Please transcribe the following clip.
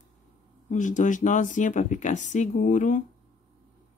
Uns dois nozinhos pra ficar seguro.